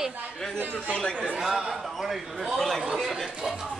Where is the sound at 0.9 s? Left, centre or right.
Left.